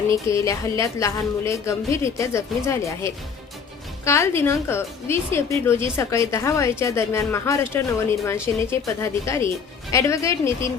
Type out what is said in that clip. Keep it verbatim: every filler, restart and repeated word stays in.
केलेल्या हल्ल्यात लहान मुले गंभीररित्या जखमी झाले आहेत. काल दिनांक वीस एप्रिल रोजी सकाळी दहा वाजेच्या दरम्यान महाराष्ट्र नवनिर्माण सेनेचे पदाधिकारी ॲडव्होकेट नितीन.